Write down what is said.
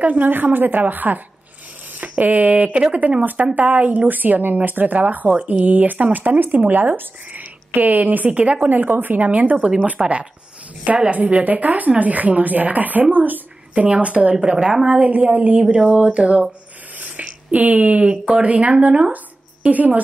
No dejamos de trabajar. Creo que tenemos tanta ilusión en nuestro trabajo y estamos tan estimulados que ni siquiera con el confinamiento pudimos parar. Claro, las bibliotecas nos dijimos, ¿y ahora qué hacemos? Teníamos todo el programa del Día del Libro, todo. Y coordinándonos, hicimos